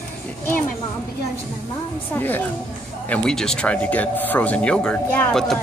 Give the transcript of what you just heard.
And my mom, because my mom's not here. And we just tried to get frozen yogurt, but the